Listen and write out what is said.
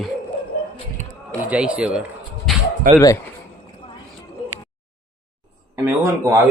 એ જાય છે હવે. હાલ ભાઈ, એમ એવું ને કહું આવી.